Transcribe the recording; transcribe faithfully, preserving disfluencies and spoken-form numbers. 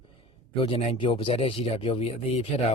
ပြောချင်တိုင်းပြောပါးစပ်ထဲရှိတာပြောပြီးအသရေဖျက်တာ။